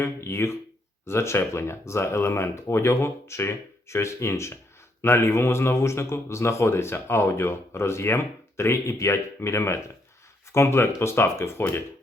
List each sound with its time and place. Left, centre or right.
0.0 s a man's voice: left